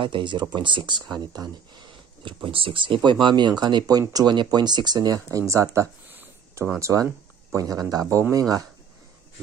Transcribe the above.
Te 0.6 kha ni ta ni 0.6. Hei pawh hma mi ang khan hei 0.2 ania, 0.6 ania, a inzat ta. Chuvang chuan point kha kan dah bo mai anga.